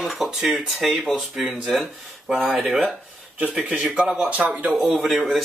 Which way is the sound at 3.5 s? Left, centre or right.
Right.